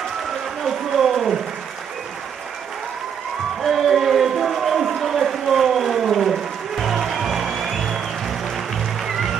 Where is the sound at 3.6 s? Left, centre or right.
Centre.